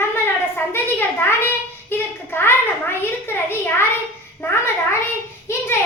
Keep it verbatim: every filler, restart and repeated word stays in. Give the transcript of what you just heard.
நம்மளோட சந்ததிகள் தானே. இதற்கு காரணமா இருக்கிறது யாரு? நாம தானே. இன்றைய.